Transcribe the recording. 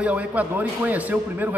Ao Equador e conheceu o primeiro